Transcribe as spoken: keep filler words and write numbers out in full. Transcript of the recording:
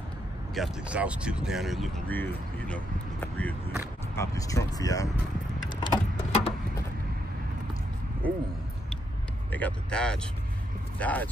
Got the exhaust tips down there looking real, you know, looking real good. Pop this trunk for y'all. Ooh, they got the Dodge, Dodge.